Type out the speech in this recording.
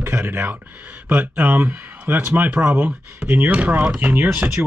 Cut it out. But that's my problem. In your situation.